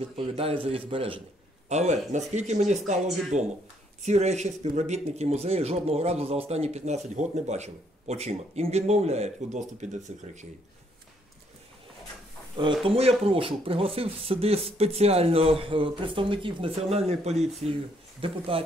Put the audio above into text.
Відповідає за їх збереження. Але, наскільки мені стало відомо, ці речі співробітники музею жодного разу за останні 15 років не бачили очима. Їм відмовляють у доступі до цих речей. Тому я прошу, пригласив сюди спеціально представників Національної поліції, депутатів.